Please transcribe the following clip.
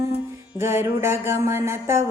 ಗರುಡಗಮನ ತವ.